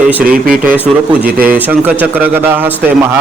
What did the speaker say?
श्रीपीठे सुरपूजिते शंखचक्र गदाहस्ते.